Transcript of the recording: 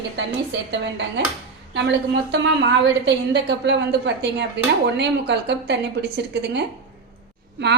நீங்கள் தண்ணி சேர்த்த வேண்டாங்க. நம்மளுக்கு மொத்தமாக மாவு எடுத்த இந்த கப்பில் வந்து பார்த்தீங்க அப்படின்னா 1.75 கப் தண்ணி பிடிச்சிருக்குதுங்க.